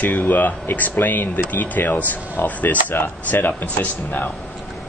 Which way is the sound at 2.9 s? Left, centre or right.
Left.